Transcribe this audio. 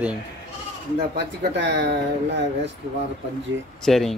இந்த பருத்திக்கொட்டை எல்லாம் வேஸ்ட்டு வர பஞ்சு. சரிங்க.